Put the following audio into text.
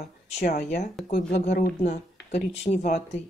чая, такой благородно-коричневатый.